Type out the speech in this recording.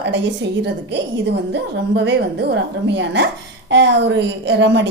அடைய செய்கிறதுக்கு இது வந்து ரொம்பவே வந்து ஒரு அருமையான ஒரு ரெமடி.